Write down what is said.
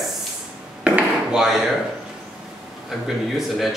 Wire. I'm going to use a natural.